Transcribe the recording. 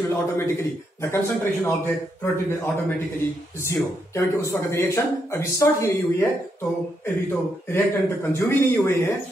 Automatically the concentration of the product will automatically zero, क्योंकि उस वक्त रिएक्शन अभी स्टार्ट ही नहीं हुई है, तो अभी तो रिएक्टेंट कंज्यूम ही नहीं हुए हैं।